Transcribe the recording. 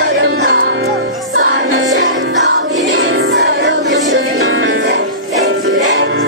Sarmaşık dal gibi sarılmışız biz bize. Tek yürek.